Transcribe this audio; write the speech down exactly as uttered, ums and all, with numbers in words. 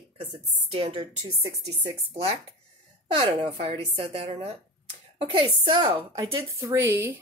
because it's standard two sixty-six black. I don't know if I already said that or not. Okay, so I did three.